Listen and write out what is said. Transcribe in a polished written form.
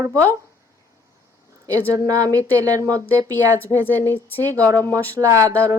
করব। এজন্য আমি তেলের মধ্যে পেঁয়াজ ভেজে নিচ্ছি, গরম মশলা, আদা।